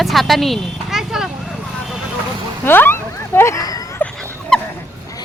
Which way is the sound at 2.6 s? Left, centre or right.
Left.